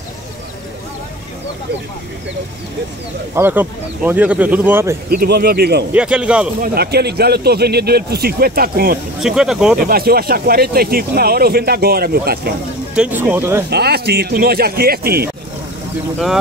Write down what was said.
Fala, campeão. Bom dia, campeão. Tudo bom, rapaz? Tudo bom, meu amigão. E aquele galo? Aquele galo eu tô vendendo ele por 50 conto. 50 conto? Mas se eu achar 45 na hora, eu vendo agora, meu patrão. Tem desconto, né? Ah, sim. Com nós aqui é assim. Ah.